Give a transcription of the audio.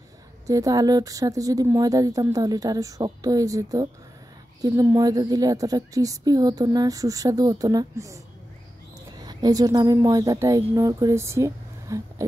যেহেতু আলুর সাথে যদি ময়দা দিতাম তাহলে এটা আরও শক্ত হয়ে যেত, কিন্তু ময়দা দিলে এতটা ক্রিস্পি হতো না, সুস্বাদু হতো না। এই জন্য আমি ময়দাটা ইগনোর করেছি।